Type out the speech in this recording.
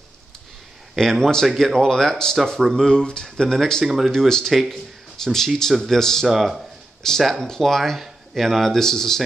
And once I get all of that stuff removed, then the next thing I'm going to do is take some sheets of this SatinPly, and this is the